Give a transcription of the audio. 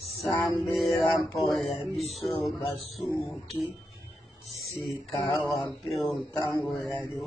Sambela mpo ya biso basumuki, sikawa mpe o ntango ya liwa.